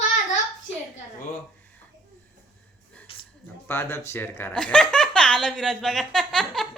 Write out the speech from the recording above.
Share करा. हो, पादप शेअर करा काय? आला विराज बघा.